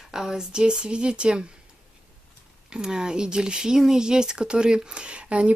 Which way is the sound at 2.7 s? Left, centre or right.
Centre.